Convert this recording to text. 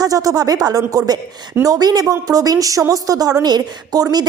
যথাযথভাবে পালন করবেন। নবীন এবং প্রবীণ সমস্ত ধরনের কর্মীদের।